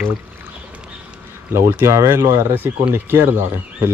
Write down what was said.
La última vez lo agarré así con la izquierda, ¿ve?